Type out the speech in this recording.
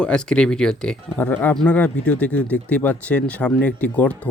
আজকের এই ভিডিওতে। আর আপনারা ভিডিওতে কিন্তু দেখতেই পাচ্ছেন সামনে একটি গর্ত।